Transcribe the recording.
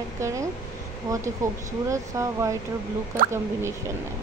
करें, बहुत ही खूबसूरत सा वाइट और ब्लू का कॉम्बिनेशन है।